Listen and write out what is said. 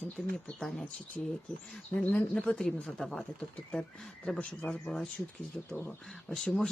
Інтимні питання, чи ті, які не потрібно задавати. Тобто треба, щоб у вас була чуткість до того, що можна.